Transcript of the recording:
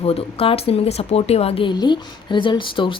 Cards ನಿಮಗೆ supportive ಆಗಿ ಇಲ್ಲಿ ರಿಸಲ್ಟ್ಸ್ ತೋರಿಸ್ತಾ.